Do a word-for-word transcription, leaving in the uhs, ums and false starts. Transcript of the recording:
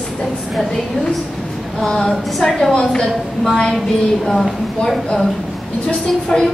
That they use. Uh, these are the ones that might be uh, important, uh, interesting for you.